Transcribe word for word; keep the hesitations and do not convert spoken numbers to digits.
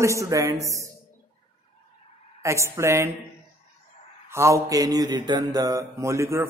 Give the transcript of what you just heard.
Students explained how can you return the molecular.